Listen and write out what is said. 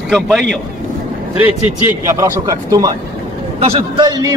Компаньон. Третий день я брожу как в тумане. Даже дальние